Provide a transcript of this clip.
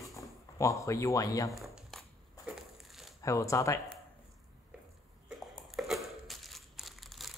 哇，和以往一样，还有扎带。